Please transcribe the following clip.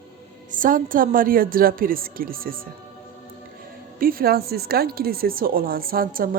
Santa Maria Draperis Kilisesi. Bir Fransiskan kilisesi olan Santa